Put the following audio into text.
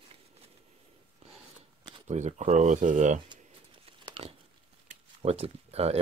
Plays a crow to the what's it?